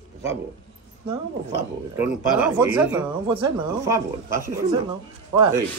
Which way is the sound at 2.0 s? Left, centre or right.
Centre.